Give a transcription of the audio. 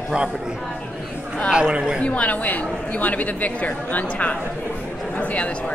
Property. I want to win. You want to win. You want to be the victor on top. We'll see how this works.